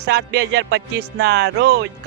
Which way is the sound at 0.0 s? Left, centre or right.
Right.